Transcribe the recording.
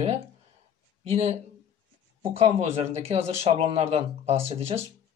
Yine bu Canva üzerindeki hazır şablonlardan bahsedeceğiz.